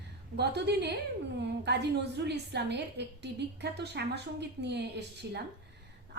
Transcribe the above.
গতদিনে কাজী নজরুল ইসলামের একটি বিখ্যাত শ্যামাসঙ্গীত নিয়ে এসেছিলাম।